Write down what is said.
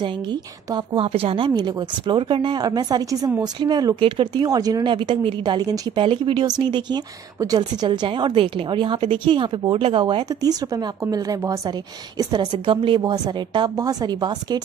जाएंगी। तो आपको वहाँ पे जाना है, मेले को एक्सप्लोर करना है। और मैं सारी चीज़ें मोस्टली मैं लोकेट करती हूँ, और जिन्होंने अभी तक मेरी डालीगंज की पहले की वीडियोस नहीं देखी हैं वो जल्द से जल्द जाएँ और देख लें। और यहाँ पे देखिए, यहाँ पे बोर्ड लगा हुआ है, तो 30 रुपये में आपको मिल रहे हैं बहुत सारे इस तरह से गमले, बहुत सारे टब, बहुत सारी बास्केट्स।